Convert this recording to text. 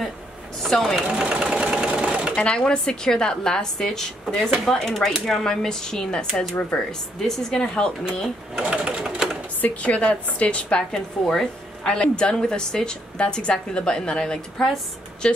Sewing, and I want to secure that last stitch. There's a button right here on my machine that says reverse. This is going to help me secure that stitch back and forth. I like done with a stitch, that's exactly the button that I like to press. Just